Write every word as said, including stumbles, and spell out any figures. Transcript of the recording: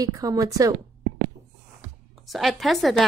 comma two. So I tested that.